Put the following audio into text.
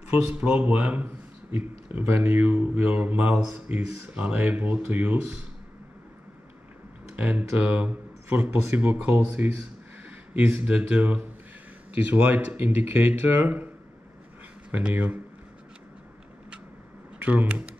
First problem, when your mouse is unable to use, and for possible causes is that this white indicator, when you turn